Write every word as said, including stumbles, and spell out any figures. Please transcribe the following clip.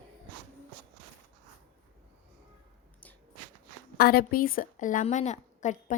அரை பீஸ் லெமனை கட் பண்ணி.